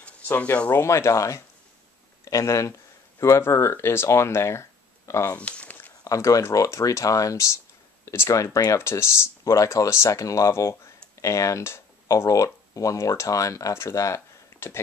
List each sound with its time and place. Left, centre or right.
0.0 s a sound: left
0.7 s speech: left
5.4 s crumpling: centre
6.0 s speech: left
8.7 s speech: left